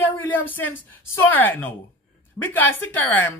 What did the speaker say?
You really have sense. So alright now. Because Sikka Rymes